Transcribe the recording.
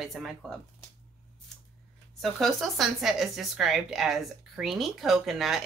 It's in my club. So Coastal Sunset is described as creamy coconut.